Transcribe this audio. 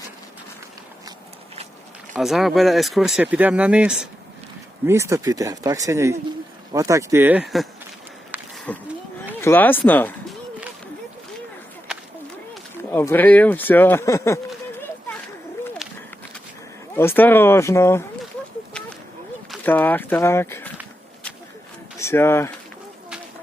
А зараз буде екскурсія, підемо на низ. В місто підемо. Так, Сеня? Отак ти. Класно? Ні, куди ти дивишся? Обрив. Обрив, все. Не дивись так, обрив. Осторожно. Я не хочу падати. Ні. Так. Все.